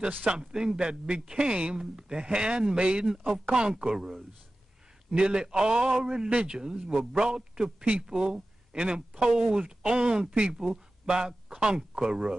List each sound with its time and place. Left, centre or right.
0.3 s speech: centre
6.2 s speech: right